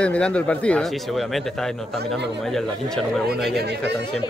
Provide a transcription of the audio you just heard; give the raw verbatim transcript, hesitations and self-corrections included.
Mirando el partido. Ah, sí, seguramente está, nos está mirando como ella es la hincha número uno, ella y mi hija están siempre.